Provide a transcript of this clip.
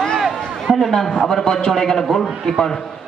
হলো না, আবার বল চলে গেল গোলকিপার।